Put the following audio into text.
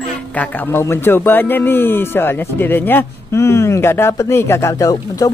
Kakak mau mencobanya nih, soalnya si dedenya nggak dapet nih. Kakak mencoba.